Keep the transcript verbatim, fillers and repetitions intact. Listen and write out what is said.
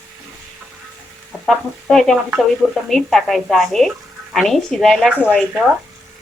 आता फक्त याच्यामध्ये चवीपुरतं मीठ टाकायचं आहे आणि शिजायला ठेवायचं.